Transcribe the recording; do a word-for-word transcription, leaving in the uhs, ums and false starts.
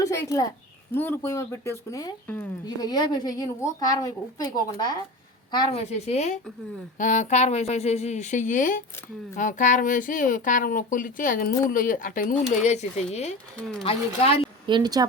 చేయట్లే నూనె పొయ్యి మీద పెట్టేసుకుని ఇక ఏపేసేయి నువ్వు కారం వేయ- ఉప్పు వేయకోకుండా కారం వేసేసి, ఆ, కారం వేసేసి చెయ్యి. ఆ, కారం వేసి కారంలో పొలిచి అది నూనెలో ఏ- అట్ట నూనెలో వేసేసేయి. అవి గాలి. ఎండు చేప.